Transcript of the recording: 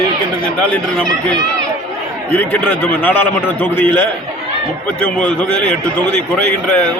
இருக்கின்றது என்றால் இன்று நமக்கு இருக்கின்ற நாடாளுமன்ற தொகுதியில் 39 தொகுதியில் 8 தொகுதி குறைகின்ற.